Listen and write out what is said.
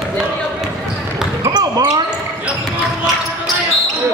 Come on, Barney.